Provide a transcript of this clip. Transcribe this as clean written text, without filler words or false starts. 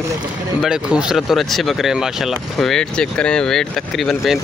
बड़े खूबसूरत और अच्छे बकरे हैं माशाल्लाह। वेट चेक करें, वेट तकरीबन।